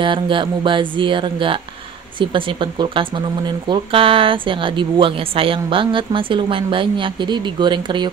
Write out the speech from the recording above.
Nggak mubazir, nggak simpen-simpen kulkas, menu-menuin kulkas yang nggak dibuang ya, sayang banget, masih lumayan banyak. Jadi digoreng kriuk.